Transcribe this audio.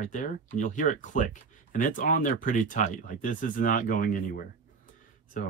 Right there, and you'll hear it click, and it's on there pretty tight. Like, this is not going anywhere. So.